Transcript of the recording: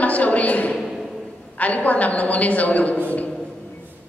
Halmashauri ile alikuwa anamnong'oneza huyo mbunge.